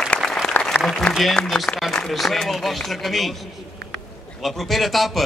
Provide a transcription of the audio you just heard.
No pudiendo estar presente. El vostre camí. La propera etapa.